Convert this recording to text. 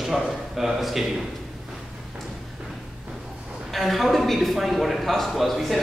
A schedule. And how did we define what a task was? We said